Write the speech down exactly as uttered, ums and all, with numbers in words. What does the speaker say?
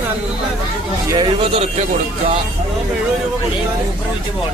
എഴുപത് റുപ്യ കൊടുക്കുക.